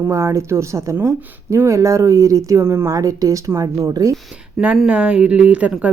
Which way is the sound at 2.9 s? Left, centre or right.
Right.